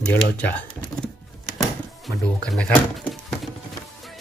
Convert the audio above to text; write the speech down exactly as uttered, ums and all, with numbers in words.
เดี๋ยวเราจะ มาดูกันนะครับ